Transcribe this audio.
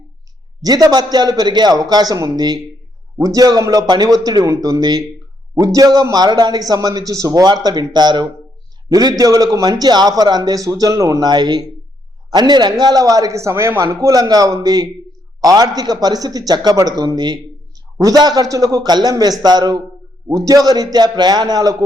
జీతభత్యాలు పెరిగే అవకాశం ఉంది. ఉద్యోగంలో పని ఒత్తిడి ఉంటుంది. ఉద్యోగం మారడానికి సంబంధించి శుభవార్త వింటారు. నిరుద్యోగులకు మంచి ఆఫర్ అందే సూచనలు ఉన్నాయి. అన్ని రంగాల వారికి సమయం అనుకూలంగా ఉంది. ఆర్థిక పరిస్థితి చక్కబడుతుంది. వృధా ఖర్చులకు కళ్ళెం వేస్తారు. ఉద్యోగరీత్యా ప్రయాణాలకు.